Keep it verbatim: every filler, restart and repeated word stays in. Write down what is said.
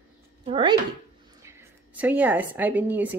Alrighty. So yes, I've been using